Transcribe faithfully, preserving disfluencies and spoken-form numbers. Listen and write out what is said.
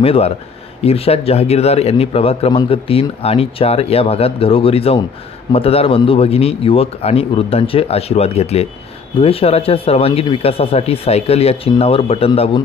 उमेदवार इर्शाद जहागीरदार यांनी प्रभाग क्रमांक तीन आणि चार या भागात घरोघरी जाऊन मतदार बंधू भगिनी, युवक आणि वृद्धांचे आशीर्वाद घेतले. धुळे शहराच्या सर्वांगीण विकासासाठी सायकल या चिन्हावर बटन दाबून.